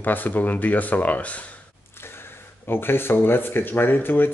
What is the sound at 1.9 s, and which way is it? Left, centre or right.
Speech, left.